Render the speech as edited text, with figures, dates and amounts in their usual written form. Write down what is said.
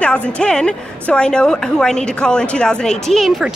2010, so I know who I need to call in 2018 for